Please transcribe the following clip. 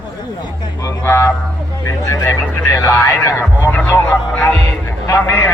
เบิ่งว่าเป็นจังไดมันคือได้หลายนะครับ เพราะว่ามันลงลักษณะนี้ บั้งนี้